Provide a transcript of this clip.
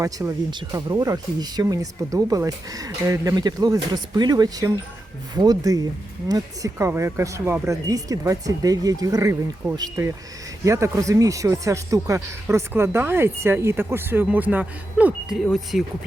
Бачила в інших аврорах і що мені сподобалось для миття підлоги з розпилювачем води. Ну, цікава, яка швабра, 229 гривень коштує. Я так розумію, що ця штука розкладається і також можна, ну, оці купляти.